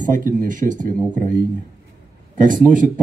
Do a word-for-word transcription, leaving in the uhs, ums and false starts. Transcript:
Факельные шествия на Украине, как сносят.